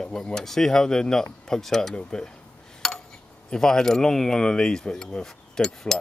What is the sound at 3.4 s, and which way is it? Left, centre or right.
Speech, centre.